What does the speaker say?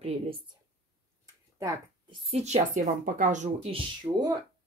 Прелесть. Так, сейчас я вам покажу еще.